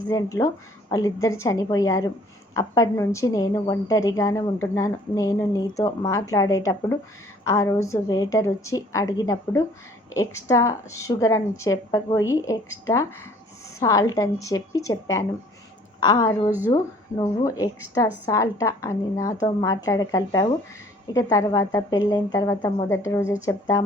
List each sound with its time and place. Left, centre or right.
0.1 s a woman's voice: centre